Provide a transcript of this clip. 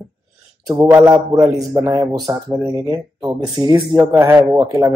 तो वो वाला पूरा लिस्ट बनाया, वो साथ में देखेंगे। तो अभी सीरीज जो का है वो अकेला।